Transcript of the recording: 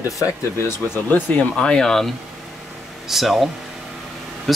Defective is with a lithium ion cell. This